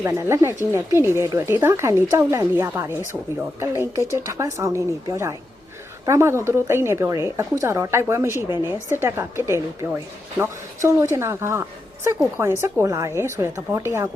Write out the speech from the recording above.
ဘဲနဲ့လက်နက်ကြီးနဲ့ပစ်နေတဲ့အတွက်ဒေသခံတွေကြောက်လန့်နေရပါတယ်ဆိုပြီးတော့ကလိန်ကကျစ်တစ်ဖက်စောင်းနင်းနေပြောကြတယ်။ပထမဆုံးသူတို့သိမ်းနေပြောတယ်အခုကျတော့တိုက်ပွဲမရှိဘဲနဲ့စစ်တပ်ကပစ်တယ်လို့ပြောတယ်နော်။ဆိုလိုချင်တာကစစ်ကိုခေါ်ရင်စစ်ကိုလာတယ်ဆိုတဲ့သဘောတရားကို။